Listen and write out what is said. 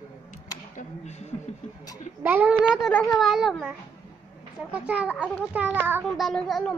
Dalo na to nasa walom, ah. Ang kutsara, ang dalo na ano.